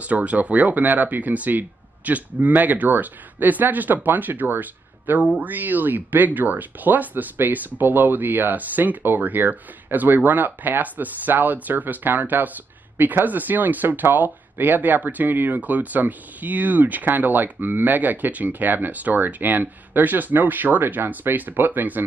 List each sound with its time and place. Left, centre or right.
0.0 s speech: right